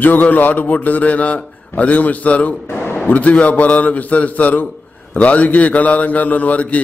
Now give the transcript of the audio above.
ఉద్యోగాలు ఆటుపోట్లు ఎదురైనా అధిగమిస్తారు. వృత్తి వ్యాపారాలు విస్తరిస్తారు. రాజకీయ కళారంగాల్లోని వారికి.